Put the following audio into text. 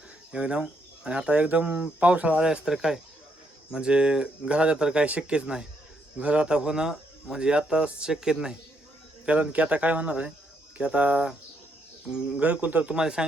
एकदम. आणि आता एकदम पावसाळा आल्यास तर काय म्हणजे घराच्या तर काही शक्यच नाही. घर आता होणं म्हणजे आता शक्यच नाही, कारण की आता काय होणार आहे की आता घरकुल तर तुम्हाला.